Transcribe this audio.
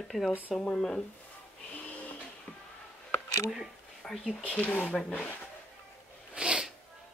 Pegado somewhere, man. Where are you kidding me right now?